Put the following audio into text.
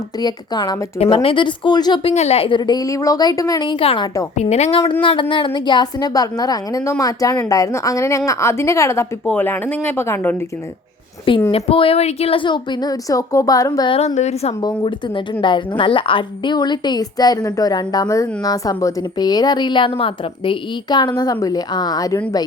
Tree ഒക്കെ കാണാൻ പറ്റും. പറഞ്ഞാൽ ഇതൊരു സ്കൂൾ ഷോപ്പിംഗ് അല്ല, ഇതൊരു ഡെയിലി വ്ളോഗായിട്ടും വേണമെങ്കിൽ കാണാം കേട്ടോ. പിന്നെ ഞങ്ങൾ അവിടെ നിന്ന് നടന്ന് നടന്ന് ഗ്യാസിന്റെ ബർണർ അങ്ങനെ എന്തോ മാറ്റാനുണ്ടായിരുന്നു. അങ്ങനെ ഞങ്ങൾ അതിന്റെ കട തപ്പിപ്പോലാണ് നിങ്ങൾ ഇപ്പോൾ കണ്ടുകൊണ്ടിരിക്കുന്നത്. പിന്നെ പോയ വഴിക്കുള്ള ഷോപ്പിൽ നിന്ന് ഒരു ചോക്കോ ബാറും വേറെ എന്തോ ഒരു സംഭവം കൂടി തിന്നിട്ടുണ്ടായിരുന്നു. നല്ല അടിപൊളി ടേസ്റ്റ് ആയിരുന്നു കേട്ടോ രണ്ടാമത് തിന്ന ആ സംഭവത്തിന്. പേരറിയില്ല എന്ന് മാത്രം. ദേ ഈ കാണുന്ന സംഭവമില്ലേ, ആ അരുൺ ബൈ.